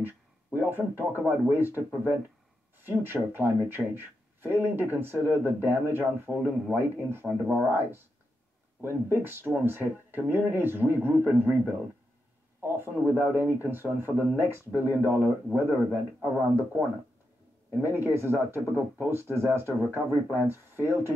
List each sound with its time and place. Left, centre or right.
0.0 s a sound: right
1.5 s speech: right
7.2 s speech: centre
7.6 s speech: right
17.7 s speech: right